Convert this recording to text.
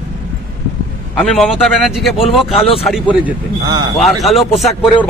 আমি মমতা ব্যানার্জিকে বলবো কালো শাড়ি পরে যেতে আর কালো পোশাক পরে ওর।